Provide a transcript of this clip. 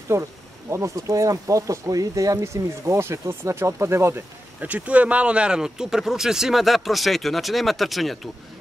Odnosno to je jedan potok koji ide, ja mislim, iz Goše, to su znači otpadne vode. Znači tu je malo neravno, tu preporučujem svima da prošetaju, znači nema trčanja tu.